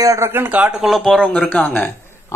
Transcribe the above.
வேட்டையாடுறதுக்குன்னு காட்டுக்குள்ள போறவங்க இருக்காங்க.